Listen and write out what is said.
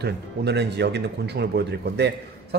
오늘은 이제 여기 있는 곤충을 보여드릴 건데.